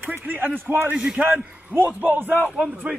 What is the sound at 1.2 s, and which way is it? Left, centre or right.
A man's voice, right.